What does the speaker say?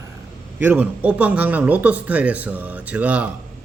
여러분, 오빤 강남 로또 스타일에서 제가